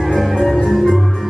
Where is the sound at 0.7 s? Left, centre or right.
Centre.